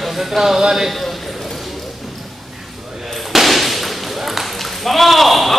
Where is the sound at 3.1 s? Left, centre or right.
Centre.